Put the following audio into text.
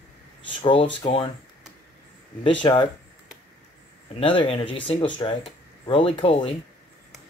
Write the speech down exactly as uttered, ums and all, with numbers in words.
Scroll of Scorn, Bisharp, another energy, Single Strike, Rolycoly.